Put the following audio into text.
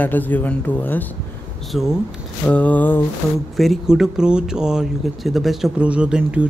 That is given to us. So a very good approach, or you could say the best approach, or the intuitive.